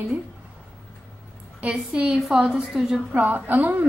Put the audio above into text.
Esse Photo Studio Pro, eu não